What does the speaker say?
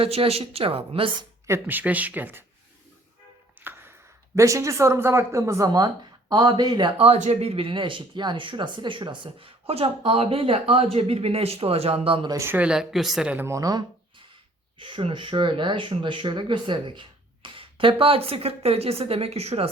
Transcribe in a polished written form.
Açıya eşit, cevabımız 75 geldi. Beşinci sorumuza baktığımız zaman AB ile AC birbirine eşit. Yani şurası ile şurası. Hocam AB ile AC birbirine eşit olacağından dolayı şöyle gösterelim onu. Şunu şöyle, şunu da şöyle gösterdik. Tepe açısı 40 derece ise demek ki şurası.